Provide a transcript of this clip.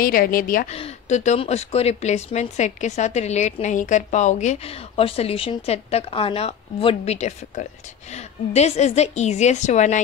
ही रहने दिया तो तुम उसको रिप्लेसमेंट सेट के साथ रिलेट नहीं कर पाओगे और सोल्यूशन सेट तक आना would be difficult. This is the easiest one.